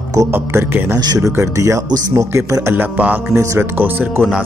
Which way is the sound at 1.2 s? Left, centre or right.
Right.